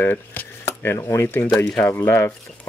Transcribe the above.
And only thing that you have left